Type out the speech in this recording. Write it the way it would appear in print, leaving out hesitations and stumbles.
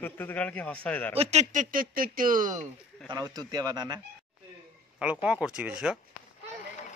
ଉତୁ କି ହସ ତାର। ଉତୁ ତୁ ତୁ ତୁ ତୁ ତନ ଉତୁ ତିଆ ବାଦାନା। ଆଲୋ, କ'ଣ କରୁଛି ବେ ଝିଅ?